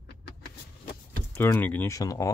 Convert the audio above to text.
Turn ignition on.